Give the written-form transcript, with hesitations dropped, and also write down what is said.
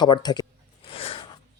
খাবার থাকে।